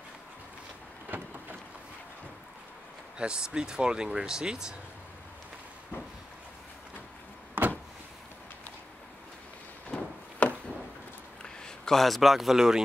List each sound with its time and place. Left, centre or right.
1.1 s vehicle: right
3.2 s speech: centre
9.8 s a sound: left
11.4 s speech: centre